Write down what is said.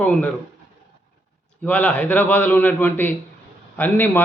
ఉన్నారు. ఇవాళ హైదరాబాద్లో ఉన్నటువంటి అన్ని.